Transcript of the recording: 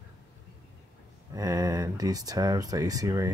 And these tabs that you see right